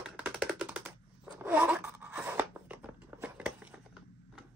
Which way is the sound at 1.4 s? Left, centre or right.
Centre.